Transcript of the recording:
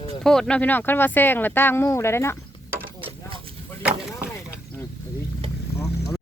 โพดเนาะพี่น้องคันว่าแซงแล้วตั้งหมู่แล้วได้เนาะ พอดีจะนั่งไงนะ